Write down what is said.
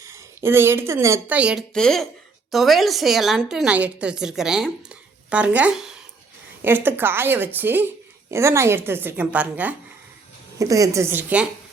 இதை எடுத்து இந்த நெத்தை எடுத்து துவையல் செய்யலான்ட்டு நான் எடுத்து வச்சுருக்கிறேன். பாருங்கள், எடுத்து காய வச்சு இதை நான் எடுத்து வச்சுருக்கேன். பாருங்கள், இது எடுத்து வச்சுருக்கேன்.